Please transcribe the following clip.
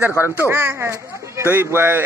বাজার করেন তো? হ্যাঁ। তো এই।